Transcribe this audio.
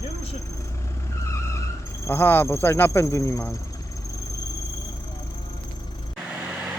Nie ruszy tu. Aha, bo coś napędu nie ma.